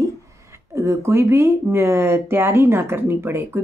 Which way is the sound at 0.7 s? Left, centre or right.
Right.